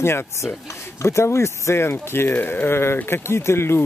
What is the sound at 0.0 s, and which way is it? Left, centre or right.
Speech, left.